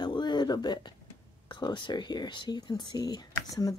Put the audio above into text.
A little bit closer here so you can see some of